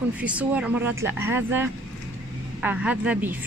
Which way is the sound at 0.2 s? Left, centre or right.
Centre.